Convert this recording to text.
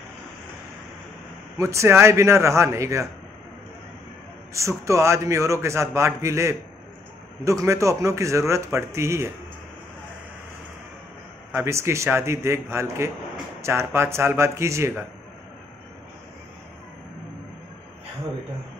मुझसे आए बिना रहा नहीं गया। सुख तो आदमी औरों के साथ बांट भी ले, दुख में तो अपनों की जरूरत पड़ती ही है। अब इसकी शादी देखभाल के 4-5 साल बाद कीजिएगा। हाँ बेटा।